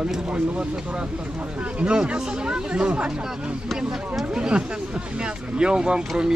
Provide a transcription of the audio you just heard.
Nu, nu. Eu v-am promis.